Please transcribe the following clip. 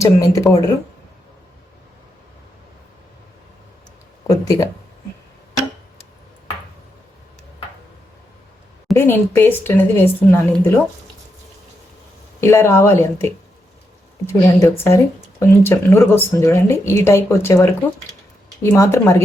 మెంతి పౌడరు కొద్దిగా, అంటే నేను పేస్ట్ అనేది వేస్తున్నాను ఇందులో. ఇలా రావాలి అంతే. చూడండి ఒకసారి కొంచెం నురుగు వస్తుంది చూడండి. ఈ టైప్ వచ్చే వరకు ఈ మాత్రం.